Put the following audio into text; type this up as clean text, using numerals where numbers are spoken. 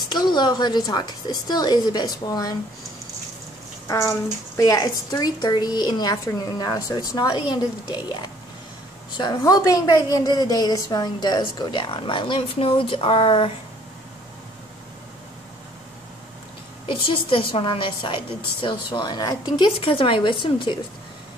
Still a little hard to talk because it still is a bit swollen. But yeah, it's 3:30 in the afternoon now, so it's not the end of the day yet. So I'm hoping by the end of the day the swelling does go down. My lymph nodes are... It's just this one on this side that's still swollen. I think it's because of my wisdom tooth.